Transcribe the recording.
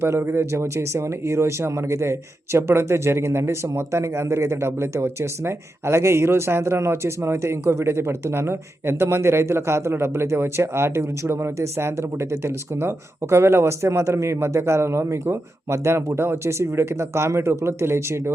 వరకు అయితే జమ చేసామని ఈ రోజున మనకైతే చెప్పడం అయితే జరిగిందండి. సో మొత్తానికి అందరికైతే డబ్బులు అయితే వచ్చేస్తున్నాయి. అలాగే ఈ రోజు సాయంత్రం వచ్చేసి మనం అయితే ఇంకో వీడియో అయితే పెడుతున్నాను. ఎంతమంది రైతుల ఖాతాలో డబ్బులు అయితే వచ్చాయి వాటి గురించి కూడా మనం అయితే సాయంత్రం పూట అయితే తెలుసుకుందాం. ఒకవేళ వస్తే మాత్రం మీ మధ్యకాలంలో మీకు మధ్యాహ్నం పూట వచ్చేసి వీడియో కింద కామెంట్ రూపంలో తెలియచేయండి.